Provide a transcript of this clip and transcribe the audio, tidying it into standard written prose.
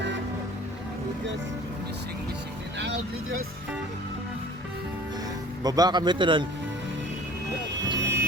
Baba kami tanan.